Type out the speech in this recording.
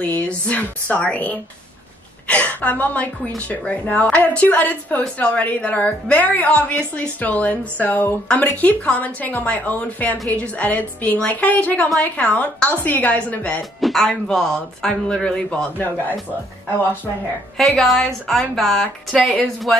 Please. Sorry. I'm on my queen shit right now. I have 2 edits posted already that are very obviously stolen, so I'm gonna keep commenting on my own fan page's edits, being like, hey, check out my account. I'll see you guys in a bit. I'm bald. I'm literally bald. No, guys, look. I washed my hair. Hey guys, I'm back. Today is